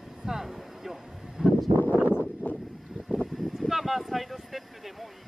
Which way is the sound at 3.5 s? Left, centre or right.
Centre.